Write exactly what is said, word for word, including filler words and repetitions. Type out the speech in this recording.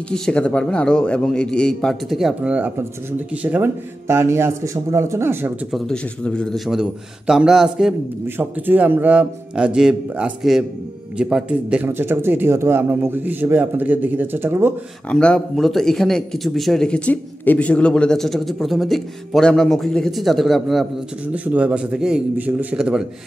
কী শেখাতে পারবেন আরও এবং এই এই পার্টটি থেকে আপনারা আপনাদের ছোটো সময় কী শেখাবেন তা নিয়ে আজকে সম্পূর্ণ আলোচনা। আশা করছি প্রথম থেকে শেষ পর্যন্ত ভিডিওতে সময় দেবো। তো আমরা আজকে সব কিছুই আমরা যে আজকে যে পার্টটি দেখানোর চেষ্টা করছি এটি হয়তো আমরা মৌখিক হিসেবে আপনাদেরকে দেখিয়ে দেওয়ার চেষ্টা করব। আমরা মূলত এখানে কিছু বিষয় রেখেছি, এই বিষয়গুলো বলে দেওয়ার চেষ্টা করছি প্রথমের দিক, পরে আমরা মৌখিক রেখেছি যাতে করে আপনারা আপনাদের ছোটো ছোটো সুন্দরভাবে বাসা থেকে এই বিষয়গুলো শেখাতে পারেন।